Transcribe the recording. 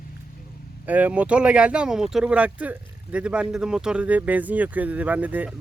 Motorla geldi ama motoru bıraktı. Dedi ben dedi motor dedi benzin yakıyor dedi. Ben dedi.